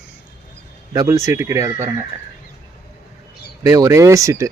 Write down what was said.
Double சீட்டு கிடையாது பாருங்கள், அப்படியே ஒரே சீட்டு.